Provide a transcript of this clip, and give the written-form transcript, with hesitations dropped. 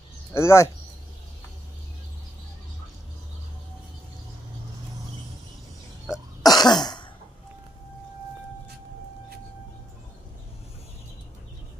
এদিকে আয়।